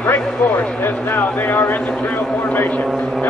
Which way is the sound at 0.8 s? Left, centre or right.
Left.